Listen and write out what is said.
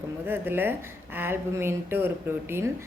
இருக்கும்போது அதில் ஆல்புமின்ட்டு ஒரு ப்ரோட்டீன்.